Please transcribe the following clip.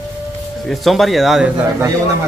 Sí, son variedades, la verdad.